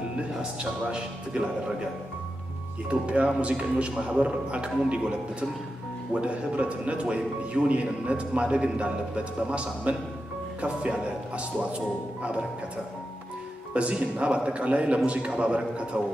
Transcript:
እልህ አስጨራሽ ትግል አደረገ። የኢትዮጵያ ሙዚቀኞች ማህበር አቅሙ እንዲጎለብትም ወደ ህብረትነት ወይም ዩኒየንነት ማደግ እንዳለበት በማሳመን ከፍ ያለ አስተዋጽኦ አበረከተ። በዚህና በአጠቃላይ ለሙዚቃ ባበረከተው